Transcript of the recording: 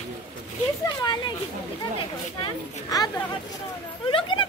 फिर से मोबाइल इधर देखो। अब रुकिए ना।